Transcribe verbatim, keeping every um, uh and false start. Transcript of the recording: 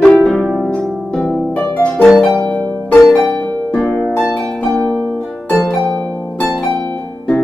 (no speech)